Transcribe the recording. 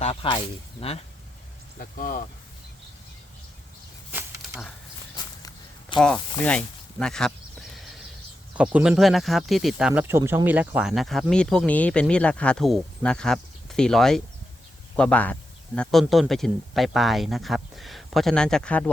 ตาไผ่นะ แล้วก็ พอเหนื่อยนะครับ ขอบคุณเพื่อนๆนะครับ ที่ติดตามรับชมช่องมีดและขวานนะครับ มีดพวกนี้เป็นมีดราคาถูกนะครับ 400 กว่าบาทนะต้นๆไปถึงปลายๆนะครับ เพราะฉะนั้นจะคาด